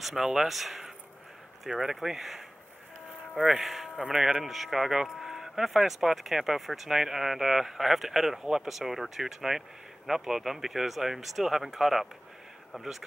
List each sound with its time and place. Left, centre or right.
0.0 s speech: centre
3.6 s speech: centre